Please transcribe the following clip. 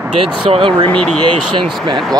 Did soil remediation, spent